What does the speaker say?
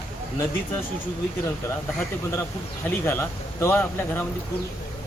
नदीचं सुशोभीकरण करा, 10 ते 15 फूट खाली घाला, तेव्हा आपल्या घरामध्ये पूर.